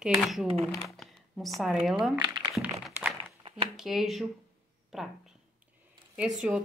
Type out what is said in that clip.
Queijo mussarela e queijo prato. Esse outro.